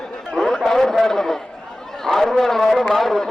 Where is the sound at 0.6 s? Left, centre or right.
Centre.